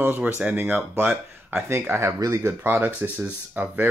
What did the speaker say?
Knows where it's ending up, but I think I have really good products. This is a very